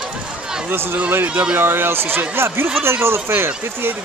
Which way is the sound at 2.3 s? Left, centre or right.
Right.